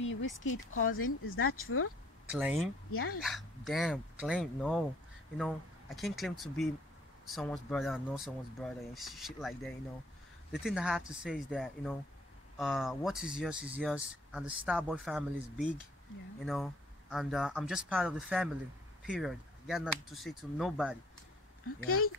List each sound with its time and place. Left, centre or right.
0.0 s a sound: left
0.4 s speech: left
2.3 s speech: centre
2.9 s speech: left
3.2 s speech: centre
5.9 s speech: centre
21.6 s speech: left